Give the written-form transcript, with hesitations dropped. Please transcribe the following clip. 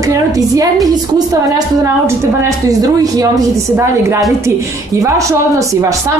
Krenuti iz jednih iskustava nešto da naučite, pa nešto iz drugih i onda ćete se dalje graditi i vaš odnos i vaš sam.